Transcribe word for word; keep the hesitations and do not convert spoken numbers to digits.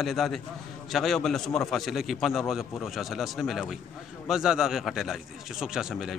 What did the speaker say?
دا دی چې هغه یو بل نه څومره فاصله کې پندره ورځې پورې او چا سره لاس نه ملاوي، بس دا د هغې غټ علاج دی چې څوک چا سره ملاوي.